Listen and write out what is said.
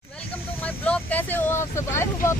Welcome to my blog. कैसे हो आप सब? I hope आप